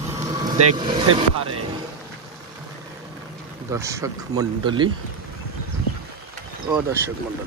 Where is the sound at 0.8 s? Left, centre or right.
Centre.